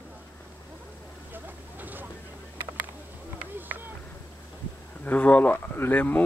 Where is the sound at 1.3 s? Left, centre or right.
Right.